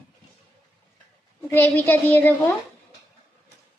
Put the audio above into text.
গ্রেভিটা দিয়ে দেবো।